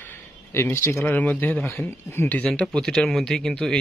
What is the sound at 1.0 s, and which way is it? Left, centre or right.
Speech, left.